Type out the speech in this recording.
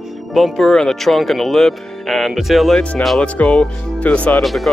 Bumper and the trunk and the lip and the taillights. Now let's go to the side of the car.